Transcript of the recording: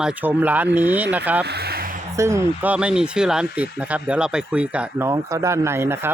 มาชมร้านนี้นะครับ ซึ่งก็ไม่มีชื่อร้านติดนะครับ เดี๋ยวเราไปคุยกับน้องเขาด้านในนะครับ